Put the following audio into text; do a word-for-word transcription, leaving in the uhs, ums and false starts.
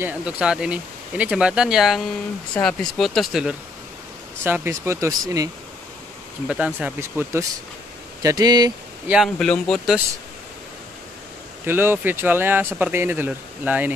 Ya, untuk saat ini. Ini jembatan yang sehabis putus, dulur. Sehabis putus ini. Jembatan sehabis putus. Jadi yang belum putus dulu visualnya seperti ini, dulur. Nah, ini.